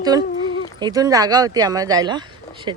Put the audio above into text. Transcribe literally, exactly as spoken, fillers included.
इथून इथून जागा होती आम्हाला जायला. शेत.